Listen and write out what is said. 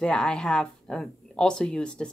Where I have also used this.